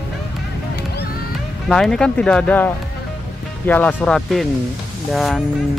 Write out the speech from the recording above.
Nah, ini kan tidak ada Piala Soeratin dan